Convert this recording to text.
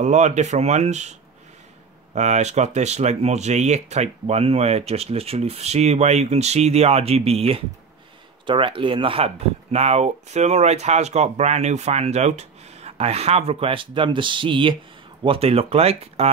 A lot of different ones. It's got this like mosaic type one where it just literally see where you can see the RGB directly in the hub. Now, Thermalright has got brand new fans out. I have requested them to see what they look like.